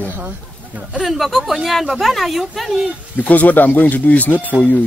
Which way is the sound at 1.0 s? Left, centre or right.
Centre.